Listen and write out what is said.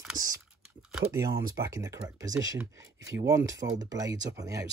Put the arms back in the correct position. If you want, fold the blades up on the outside.